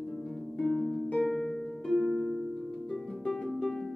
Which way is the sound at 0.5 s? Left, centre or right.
Centre.